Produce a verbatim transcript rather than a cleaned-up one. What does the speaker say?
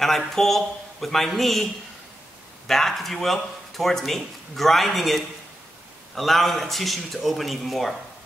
And I pull with my knee back, if you will, towards me, grinding it, allowing that tissue to open even more.